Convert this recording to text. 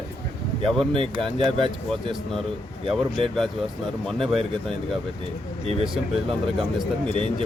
ఎవరిని గాంజా బ్యాచ్ ప్రోత్సహిస్తున్నారు, ఎవరు బ్లేడ్ బ్యాచ్ వస్తున్నారు, మొన్నే బహిర్గతం అయింది కాబట్టి ఈ విషయం ప్రజలందరూ గమనిస్తారు. మీరు ఏం